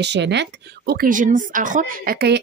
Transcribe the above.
Chaînette، وكيجي النص آخر هكايا.